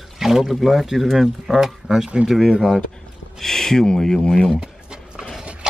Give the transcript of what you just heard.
Hopelijk blijft hij erin. Ach, hij springt er weer uit. Jongen, jongen, jongen.